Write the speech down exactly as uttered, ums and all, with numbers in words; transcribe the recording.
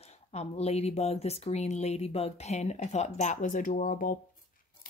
Um, ladybug, this green ladybug pin. I thought that was adorable.